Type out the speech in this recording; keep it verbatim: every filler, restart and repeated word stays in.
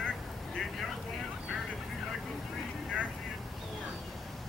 Danielle one, Meredith two, Michael three, Cassie in four.